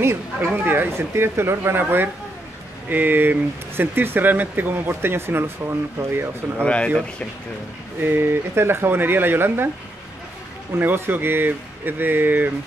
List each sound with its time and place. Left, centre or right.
0.0 s speech: right
5.6 s speech: right
6.6 s speech: centre
8.0 s speech: right
10.8 s speech: right